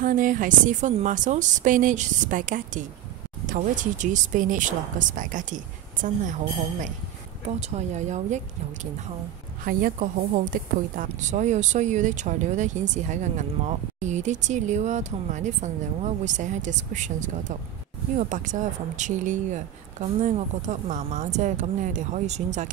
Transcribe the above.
餐呢係 seafood mussel spinach spaghetti。頭一次煮 spinach 落個 spaghetti，真係好好味。菠菜又有益又健康，係一個好好的配搭。所有需要的材料都顯示喺個銀幕，而啲資料啊同埋啲份量啊會寫喺 descriptions 嗰度。呢個白酒係 from Chile 嘅，咁呢，我覺得麻麻啫，咁你哋可以選擇。